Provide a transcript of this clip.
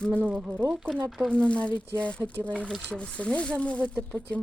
Минулого року, напевно, навіть я хотіла його ще восени замовити, потім.